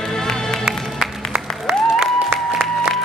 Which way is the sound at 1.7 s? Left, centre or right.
Right.